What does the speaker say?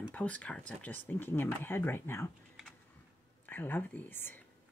Postcards, I'm just thinking in my head right now. I love these.